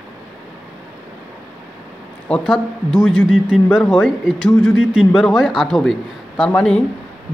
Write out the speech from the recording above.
অর্থাৎ 2 যদি তিনবার হয়, এই 2 যদি তিনবার হয় 8 হবে। তার মানে।